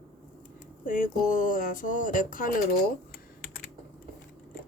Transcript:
그리고 나서 네 칸으로.